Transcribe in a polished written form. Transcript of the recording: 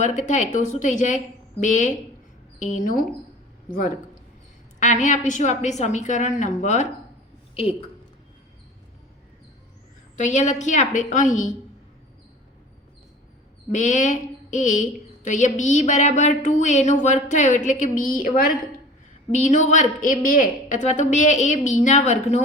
વર્ગ થાય તો શું થઈ જાય? બે એનો વર્ગ. આને આપીશું આપણે સમીકરણ નંબર 1. તો અહીંયા લખીએ આપણે અહીં બે એ, તો અહીંયા બી બરાબર ટુ એનો વર્ગ થયો, એટલે કે બી વર્ગ, બીનો વર્ગ એ બે અથવા તો બે એ બીના વર્ગનો.